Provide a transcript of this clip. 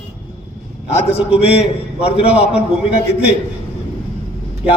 आज जसं तुम्ही मारुतीराव आपण भूमिका घेतली. की.